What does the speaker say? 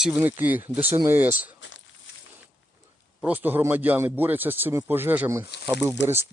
Працівники ДСНС, просто громадяни борються з цими пожежами, аби.